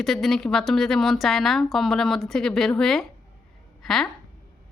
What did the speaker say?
শীতের দিনে কি বাথরুমে যেতে মন চায় না কম্বলের মধ্যে থেকে বের হয়ে? হ্যাঁ।